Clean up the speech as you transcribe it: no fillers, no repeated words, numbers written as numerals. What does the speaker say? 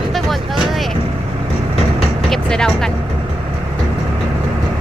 ไปหมดเลย เก็บสะเดากัน